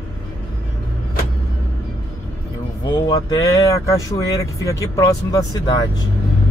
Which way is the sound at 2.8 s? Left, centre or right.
Centre.